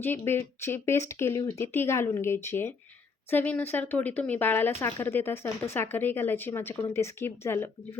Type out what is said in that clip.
जी बीटची पेस्ट केली होती ती घालून घ्यायची आहे. चवीनुसार थोडी तुम्ही बाळाला साखर देत असाल तर साखरही घालायची. माझ्याकडून ते स्किप झालं.